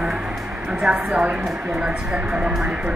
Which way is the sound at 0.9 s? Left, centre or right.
Centre.